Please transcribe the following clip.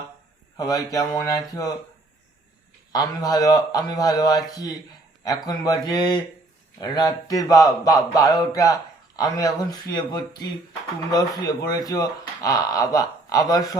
সবাই কেমন আছো? আমি ভালো আছি। এখন বাজে রাত্রির 12টা। আমি এখন শুয়ে পড়ছি, তোমরাও শুয়ে পড়েছো। আবার।